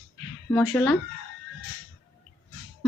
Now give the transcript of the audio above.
মশলা।